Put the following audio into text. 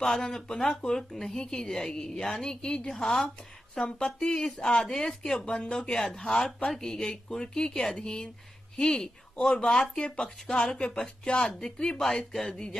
पुनः कुर्क नहीं की जाएगी। यानी कि जहां संपत्ति इस आदेश के उपबंधों के आधार पर की गई कुर्की के अधीन ही और बाद के पक्षकारों के पश्चात डिक्री पारित कर दी।